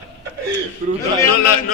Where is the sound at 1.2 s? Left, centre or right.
Left.